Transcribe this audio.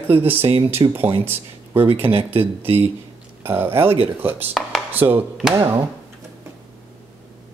The same 2 points where we connected the alligator clips. So now